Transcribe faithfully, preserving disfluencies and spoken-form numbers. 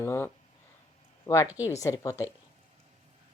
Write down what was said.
వాటికి ఇవి సరిపోతాయి.